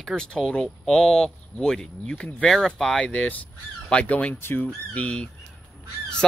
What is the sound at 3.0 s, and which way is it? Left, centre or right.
Speech, left.